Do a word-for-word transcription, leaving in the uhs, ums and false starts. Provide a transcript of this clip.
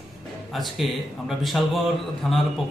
আজকে আমরা বিশালগড় থানার পক্ষ।